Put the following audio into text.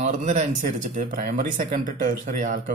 മാറുന്നതിനനുസരിച്ചിട്ട് primary, secondary, tertiary.